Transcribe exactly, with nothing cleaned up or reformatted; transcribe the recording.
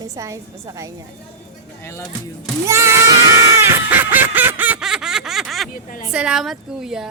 Mensahe po sa kanya. I love you. Yeah! Salamat, kuya.